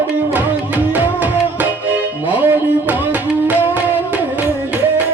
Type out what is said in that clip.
વાંજિયા, મારી વાંજિયા.